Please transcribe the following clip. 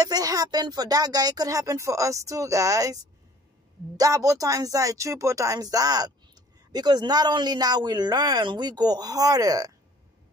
If it happened for that guy, it could happen for us too, guys. Double times that, triple times that. Because not only now we learn, we go harder.